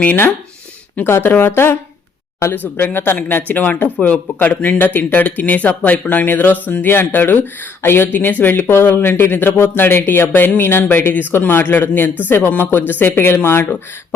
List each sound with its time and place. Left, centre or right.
0.0 s speech: left